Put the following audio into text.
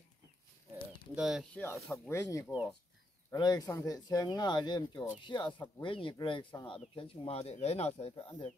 Ndai shi a asak wenyi gaw Karai Kasang hte seng nga ai re majaw, shi a asak wenyi Karai Kasang a lahpyen shingma de rai na sai hpe anhte